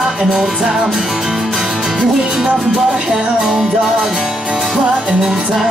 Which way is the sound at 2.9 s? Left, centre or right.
Right.